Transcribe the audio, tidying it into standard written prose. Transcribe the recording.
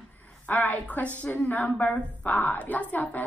All right, question number 5. Y'all see how fast